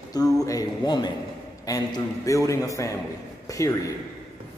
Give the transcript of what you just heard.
Through a woman and through building a family, period.